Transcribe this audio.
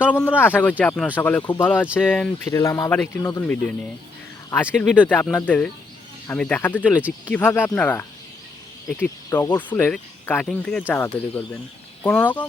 বন্ধুরা, আশা করছি আপনারা সকলে খুব ভালো আছেন। ফিরে এলাম আবার একটি নতুন ভিডিও নিয়ে। আজকের ভিডিওতে আপনাদের আমি দেখাতে চলেছি কিভাবে আপনারা একটি টগর ফুলের কাটিং থেকে চারা তৈরি করবেন। কোনো রকম।